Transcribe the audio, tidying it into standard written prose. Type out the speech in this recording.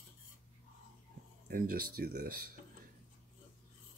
And just do this.